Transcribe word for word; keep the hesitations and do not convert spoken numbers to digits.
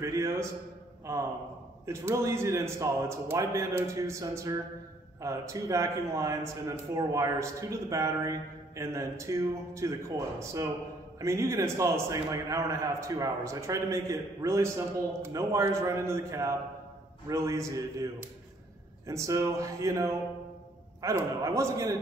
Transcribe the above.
Videos. Um, it's real easy to install. It's a wideband O two sensor, uh, two vacuum lines, and then four wires, two to the battery, and then two to the coil. So, I mean, you can install this thing in like an hour and a half, two hours. I tried to make it really simple, no wires run into the cab, real easy to do. And so, you know, I don't know. I wasn't gonna